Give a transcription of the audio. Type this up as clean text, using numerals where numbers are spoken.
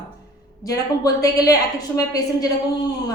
যেরকম বলতে গেলে এক এক সময় পেশেন্ট যেরকম।